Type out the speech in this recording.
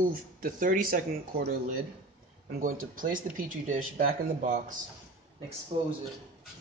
Move the 32nd quarter lid. I'm going to place the Petri dish back in the box and expose it.